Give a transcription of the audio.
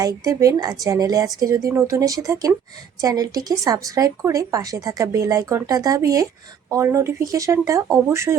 Like দেবেন, আর চ্যানেলে আজকে যদি নতুন এসে থাকেন চ্যানেলটিকে সাবস্ক্রাইব করে পাশে থাকা বেল আইকনটা দাবিয়ে অল নোটিফিকেশানটা অবশ্যই।